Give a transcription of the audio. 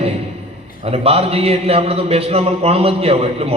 નહીં. અને બહાર જઈએ એટલે આપણે તો બેસણામાં કોણમાં જ ગયા હોય એટલે.